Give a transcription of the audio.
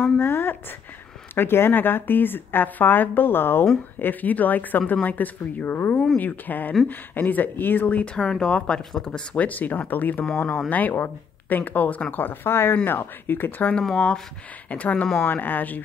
On that. Again, I got these at Five Below. If you'd like something like this for your room, you can. And these are easily turned off by the flick of a switch, so you don't have to leave them on all night or think, oh, it's going to cause a fire. No, you can turn them off and turn them on as you